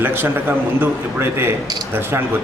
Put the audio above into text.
Election ముందు ఎప్పుడైతే దర్శనానికి.